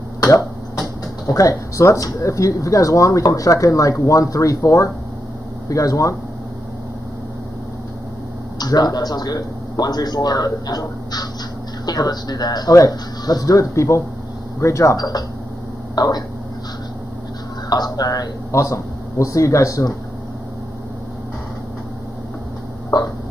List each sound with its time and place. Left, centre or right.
0.2 s cough: left
1.2 s speech: left
8.5 s a man's voice: left
15.0 s a man's voice: left
17.6 s speech: left
18.5 s speech: left
22.9 s hiccup: left